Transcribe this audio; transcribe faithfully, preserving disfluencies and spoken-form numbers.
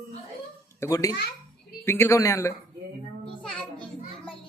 गुड्डी, पिंकील काऊन नाही आणलं?